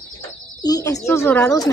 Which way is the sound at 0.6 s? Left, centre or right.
Centre.